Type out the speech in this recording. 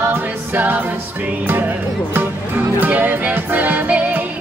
Samen spelen. Doe je met me mee?